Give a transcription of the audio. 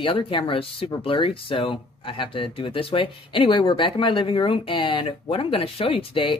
The other camera is super blurry, so I have to do it this way. Anyway, we're back in my living room, and what I'm going to show you today